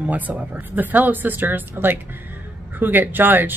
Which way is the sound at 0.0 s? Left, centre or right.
Right.